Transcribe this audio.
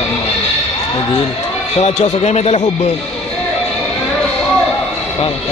É dele. Salatiel só ganha medalha roubando. Fala.